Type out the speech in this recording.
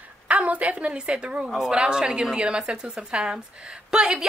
I most definitely set the rules, but I was trying to get them together myself too sometimes. But if